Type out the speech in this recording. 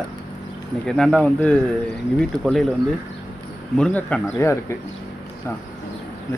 இன்றைக்கி என்னென்னா வந்து எங்கள் வீட்டு கொல்லையில் வந்து முருங்கைக்காய் நிறையா இருக்குது. இந்த